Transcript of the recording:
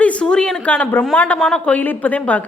சூரியனுக்கான பிரம்மாண்டமான கோயிலை இப்போதான் பார்க்குறேன்.